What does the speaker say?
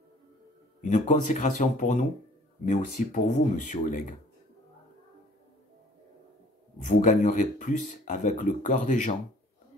Une consécration pour nous, mais aussi pour vous, monsieur Oleg. Vous gagnerez plus avec le cœur des gens.